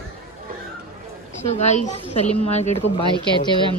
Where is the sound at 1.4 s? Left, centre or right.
Left.